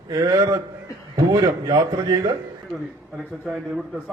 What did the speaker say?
ഏറെ ദൂരം യാത്ര ചെയ്ത് അലക്സ് അച്ചായന്റെ ഇവിടുത്തെ.